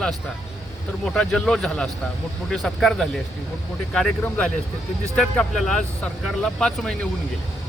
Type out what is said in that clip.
असता तर मोठा जल्लोष झाला असता, मोठमोठे सत्कार झाले असते, मोठमोठे कार्यक्रम झाले असते. ते दिसतात का आपल्याला? आज सरकारला 5 महिने होऊन गेले.